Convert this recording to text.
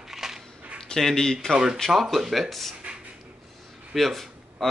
Candy covered chocolate bits. We have